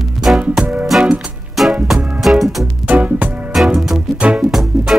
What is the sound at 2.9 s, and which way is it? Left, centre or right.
Music, centre.